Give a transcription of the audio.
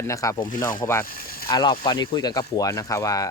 นะครับผมพี่น้องเพราะว่า รอบก่อนที่คุยกันกับผัวนะครับว่า